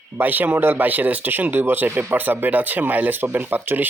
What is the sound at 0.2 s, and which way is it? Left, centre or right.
Speech, right.